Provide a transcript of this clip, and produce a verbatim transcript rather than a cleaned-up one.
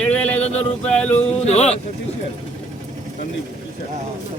ఏడు వేల ఐదు వందల రూపాయలు.